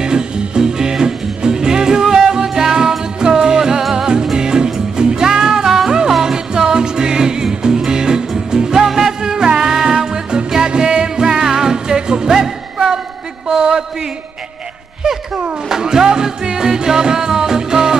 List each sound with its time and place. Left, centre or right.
0.0 s music: centre
13.5 s a sound: centre
15.7 s music: centre